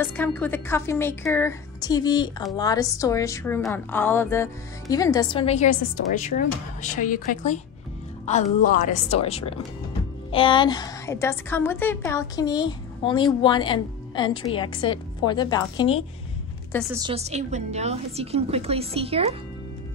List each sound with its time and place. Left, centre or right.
0.0 s a woman's voice: centre
16.9 s a woman's voice: centre